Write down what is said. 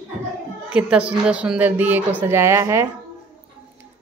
कितना सुंदर सुंदर दिए को सजाया है।